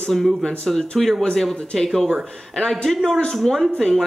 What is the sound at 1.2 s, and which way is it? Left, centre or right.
Speech, centre.